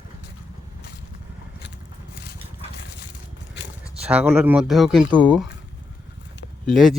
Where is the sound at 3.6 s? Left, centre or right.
Left.